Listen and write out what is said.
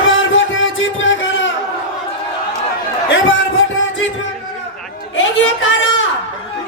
এবার ভোটে জিতবে কারা? এবার ভোটে জিতবে কারা? এগিয়ে কারা?